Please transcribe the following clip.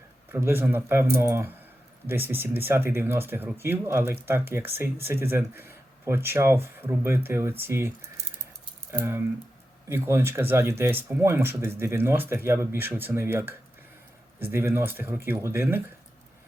Приблизно, напевно, десь 80-х, 90-х років, але так як Citizen почав робити оці віконечка ззаді десь, по-моєму, що десь 90-х, я би більше оцінив як з 90-х років годинник.